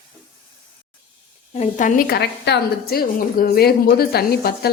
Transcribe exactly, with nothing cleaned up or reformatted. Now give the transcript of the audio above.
எனக்கு தண்ணி கரெக்டாக வந்துருச்சு. உங்களுக்கு வேகும்போது தண்ணி பத்தலை.